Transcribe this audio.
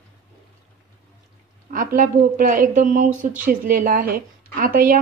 आपला भोपळा एकदम मऊसूत शिजलेला आहे. आता या